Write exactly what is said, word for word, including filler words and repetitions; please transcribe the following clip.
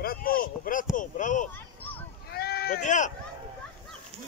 Обратно, обратно, браво! Бъдя!